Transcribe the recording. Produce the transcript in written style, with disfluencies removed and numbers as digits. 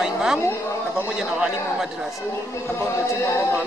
Maimamu na pamoja na walimu wa madrasa ambao ndio timu ambao.